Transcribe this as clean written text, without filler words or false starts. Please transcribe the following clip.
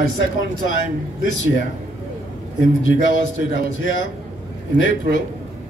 My second time this year in the Jigawa State. I was here in April.